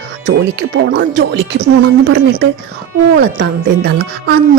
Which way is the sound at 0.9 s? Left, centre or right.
Right.